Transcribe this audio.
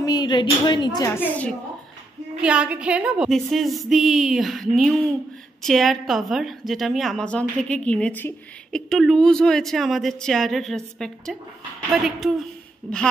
আমি রেডি হয়ে নিচে আসছি। কি আগে খেয়ে নেবো? This is the new chair cover, যেটা আমি অ্যামাজন থেকে কিনেছি। একটু লুজ হয়েছে আমাদের চেয়ারের রেসপেক্টে, বাট একটু।